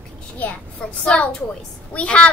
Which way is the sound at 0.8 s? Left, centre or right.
Centre.